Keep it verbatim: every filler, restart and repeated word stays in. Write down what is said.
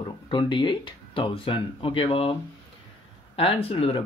வரும். Twenty eight thousand. ஓகேவா? Answer எழுதுகிற.